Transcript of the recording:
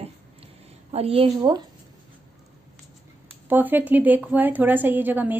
और ये वो परफेक्टली बेक हुआ है। थोड़ा सा ये जगह।